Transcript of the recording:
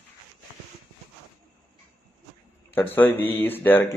That's why V is directly